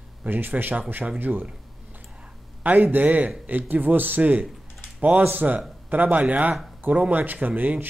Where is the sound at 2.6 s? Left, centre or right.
Right.